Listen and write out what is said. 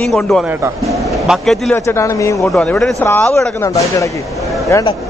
മീൻ കൊണ്ടുപോകുന്നത് കേട്ടോ. ബക്കറ്റിൽ വെച്ചിട്ടാണ് മീൻ കൊണ്ടുപോകുന്നത്. ഇവിടെ ഒരു സ്രാവ് കിടക്കുന്നുണ്ടോ അതിന്റെ ഇടയ്ക്ക്. വേണ്ട.